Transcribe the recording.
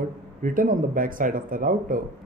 Written on the back side of the router.